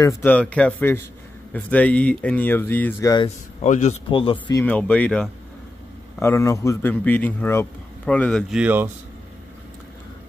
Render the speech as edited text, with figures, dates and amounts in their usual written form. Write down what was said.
If the catfish, if they eat any of these guys, I'll just pull the female betta. I don't know who's been beating her up. Probably the geos.